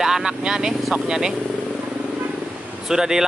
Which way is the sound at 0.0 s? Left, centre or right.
Centre.